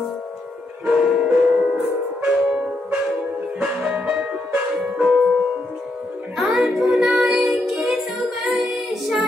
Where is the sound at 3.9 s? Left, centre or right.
Centre.